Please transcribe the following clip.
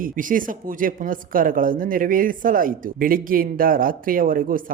ವಿಶೇಷ ಪೂಜೆ ಪುನಸ್ಕಾರಗಳನ್ನು ನೆರವೇರಿಸಲಾಯಿತು. ಬೆಳಿಗ್ಗೆಯಿಂದ ರಾತ್ರಿಯವರೆಗೂ.